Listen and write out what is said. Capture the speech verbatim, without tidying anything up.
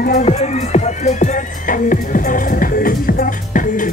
My ladies, pop your backs with it. With it, drop with it.